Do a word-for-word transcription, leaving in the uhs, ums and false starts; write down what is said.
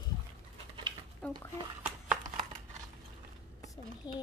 Oh crap. It's in here.